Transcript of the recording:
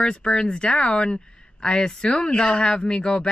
Forest burns down, I assume they'll have me go